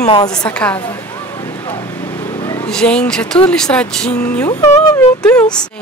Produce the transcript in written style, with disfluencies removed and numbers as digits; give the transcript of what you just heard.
Hermosa essa casa. Gente, é tudo listradinho. Oh, meu Deus.